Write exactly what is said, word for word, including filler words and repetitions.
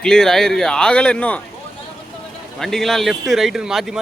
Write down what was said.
Clear ஆயிருக்கு, ஆகலை இன்னும். வண்டிங்கெல்லாம் லெஃப்ட்டு ரைட்டுன்னு மாற்றி மாற்றி.